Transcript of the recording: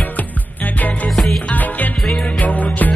And can't you see I can't bear no?